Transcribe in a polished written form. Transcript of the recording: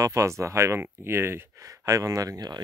Daha fazla hayvanların.